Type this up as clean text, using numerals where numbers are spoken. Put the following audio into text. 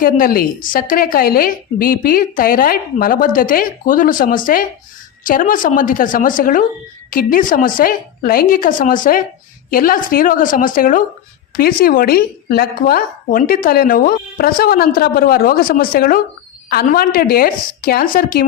ಕೇರ್ನಲ್ಲಿ ಸಕ್ಕರೆ ಕಾಯಿಲೆ, BP, thyroid, ಮಲಬದ್ಧತೆ, ಕೂದಲು ಸಮಸ್ಯೆ, ಚರ್ಮ ಸಂಬಂಧಿತ ಸಮಸ್ಯೆಗಳು, ಕಿಡ್ನಿ ಸಮಸ್ಯೆ, ಲೈಂಗಿಕ ಸಮಸ್ಯೆ, ಎಲ್ಲ ಸ್ತ್ರೀರೋಗ ಸಮಸ್ಯೆಗಳು, ಪಿಸಿಒಡಿ, ಲಕ್ವ, ಒಂಟಿ ತಲೆನೋವು, ಪ್ರಸವ ನಂತರ ಬರುವ ರೋಗ ಸಮಸ್ಯೆಗಳು, unwanted hairs, cancer.